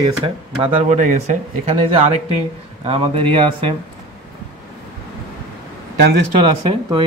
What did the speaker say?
গেছে, মাদারবোর্ডে গেছে। এখানে যে আরেকটি আমাদের ইয়ে আছে, ট্রানজিস্টর আছে। তো।